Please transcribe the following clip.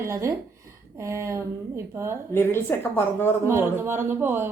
ഉള്ളത്. ഇപ്പോൾ ലിറിക്സ് ഒക്കെ മറന്നു മറന്നു മറന്നു മറന്നു.